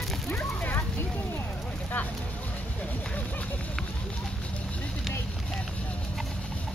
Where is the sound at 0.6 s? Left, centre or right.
Left.